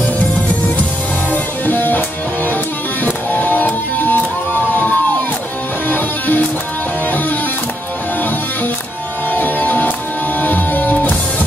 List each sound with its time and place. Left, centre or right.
1.3 s music: left
5.9 s music: left
9.3 s music: left